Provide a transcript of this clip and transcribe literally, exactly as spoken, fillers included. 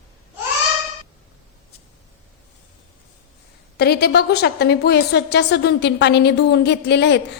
तर इथे बघू शकता मी पोहे स्वच्छ असं दोन तीन पाण्याने धुवून घेतलेले आहेत.